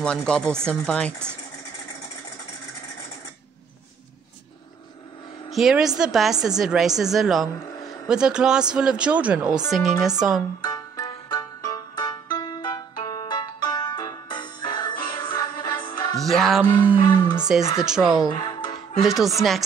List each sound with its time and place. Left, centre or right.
0.0 s speech: centre
5.5 s speech: centre
10.6 s music: centre
16.2 s music: centre
17.0 s a sound: centre
17.7 s speech: centre
18.2 s music: centre
18.9 s speech: centre